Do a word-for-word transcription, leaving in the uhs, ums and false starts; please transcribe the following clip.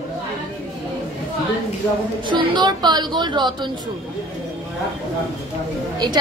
সুন্দর pearl gold রতনচূড় এটা।